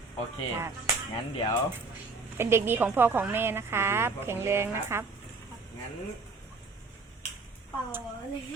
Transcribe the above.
โอเค ครับ งั้นเดี๋ยว เป็นเด็กดีของพ่อของแม่นะครับ แข็งแรงนะครับ งั้น ต่อเลย